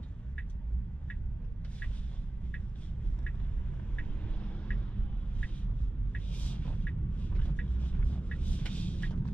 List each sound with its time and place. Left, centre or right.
3.9 s vehicle: left
6.1 s vehicle: left